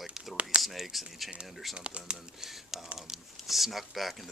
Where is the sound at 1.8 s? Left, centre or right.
Right.